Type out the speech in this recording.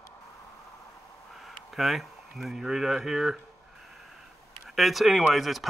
Okay, and then you read out here. Anyways, it's